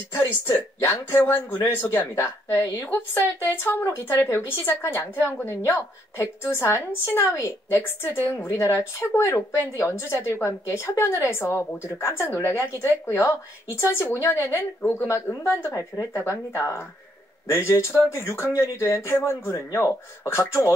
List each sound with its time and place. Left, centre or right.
0.1 s a woman's voice: left